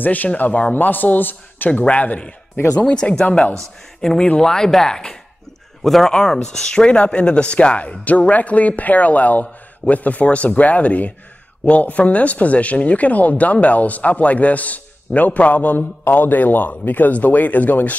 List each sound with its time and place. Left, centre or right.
0.0 s speech: left
4.0 s speech: centre; by 17.9 s left